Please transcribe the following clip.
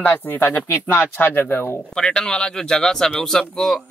स्थिति था, जबकि इतना अच्छा जगह है वो। पर्यटन वाला जो जगह सब है उस सबको।